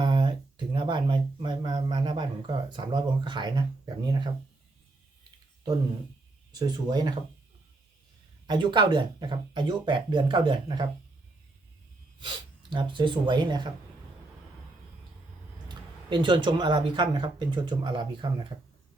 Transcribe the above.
ถึงหน้าบ้านมาหน้าบ้านผมก็300ผมก็ขายนะแบบนี้นะครับ ต้นสวยๆนะครับ อายุ 9 เดือนนะครับ อายุ 8 เดือน 9 เดือนนะครับ นะครับ สวยๆนะครับ เป็นชวนชมอาราบิคัมนะครับ เป็นชวนชมอาราบิคัมนะครับ